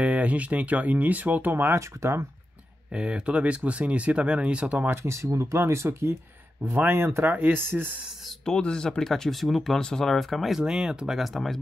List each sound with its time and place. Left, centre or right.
0.0 s speech: right
1.8 s speech: right
2.9 s speech: right
4.9 s speech: right
7.2 s speech: right
8.5 s speech: centre
9.8 s speech: centre
10.6 s speech: centre
11.1 s speech: centre